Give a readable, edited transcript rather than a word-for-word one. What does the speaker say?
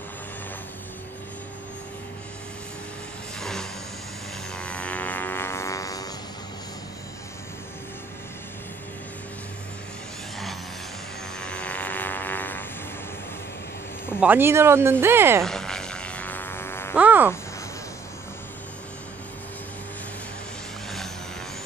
많이 늘었는데? 어.